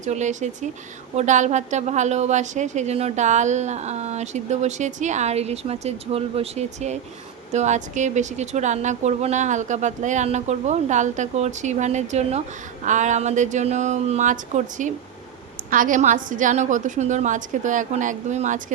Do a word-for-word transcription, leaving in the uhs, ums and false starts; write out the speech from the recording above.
চলে এসেছি। ও ডাল ভাতটা ভালোবাসে, সেই জন্য ডাল সিদ্ধ বসিয়েছি আর ইলিশ মাছের ঝোল বসিয়েছি। তো আজকে বেশি কিছু রান্না করব না, হালকা পাতলাই রান্না করব। ডালটা করছি ইভানের জন্য, আর আমাদের জন্য মাছ করছি। আগে মাছ জানো কত সুন্দর মাছ খেত, এখন একদমই মাছ।